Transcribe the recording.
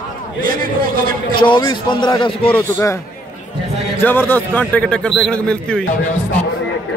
24-15 का स्कोर हो चुका है। जबरदस्त कांटे की टक्कर देखने को मिलती हुई।